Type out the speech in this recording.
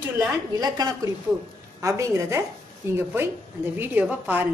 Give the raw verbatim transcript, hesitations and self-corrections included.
To learn இலக்கண குறிப்பு அப்படிங்கிறத நீங்கள் போய் அந்த வீடியோவை பாருங்கள்.